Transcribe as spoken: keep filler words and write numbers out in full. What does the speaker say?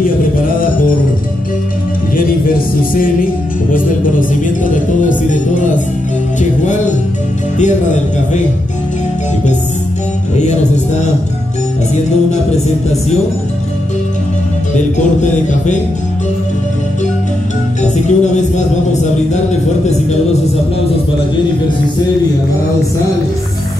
Preparada por Jennifer Suseli, como es del conocimiento de todos y de todas, Chejual, tierra del café. Y pues ella nos está haciendo una presentación del corte de café. Así que una vez más vamos a brindarle fuertes y calurosos aplausos para Jennifer Suseli Alvarado Sales.